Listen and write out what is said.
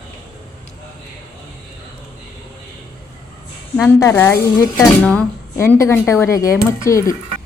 ನಂತರ ಈ ಹಿಟ್ಟನ್ನು 8 ಗಂಟೆವರೆಗೆ ಮುಚ್ಚಿ ಇಡಿ.